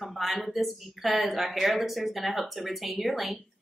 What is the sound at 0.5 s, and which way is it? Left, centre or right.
A woman's voice, centre.